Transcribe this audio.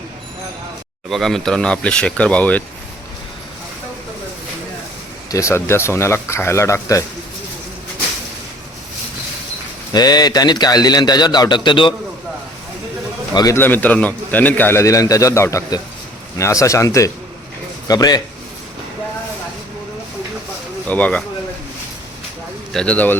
हे बघा मित्रांनो, आपले शेखर भाऊ आहेत, ते सध्या सोन्याला खायला टाकताय. ए, त्यांनीच खायला दिले आणि त्याच्यावर धाव टाकते तो. बघितलं मित्रांनो, त्यांनीच खायला दिलं आणि त्याच्यावर धाव टाकते आणि असा शांत आहे. कपरे तो बघा त्याच्याजवळ.